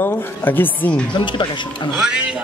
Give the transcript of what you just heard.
Aqui sim. Vamos TikTok, acho. Ah, não.